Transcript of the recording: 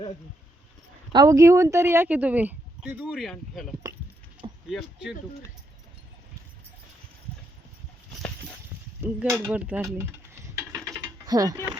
अहो, घेऊन तरी या की तुम्ही. ती दूर आण ह्याला एक चेंडू. गडबड झाली. हा.